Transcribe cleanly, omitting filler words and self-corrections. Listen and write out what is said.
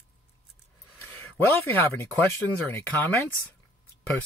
Well, if you have any questions or any comments, post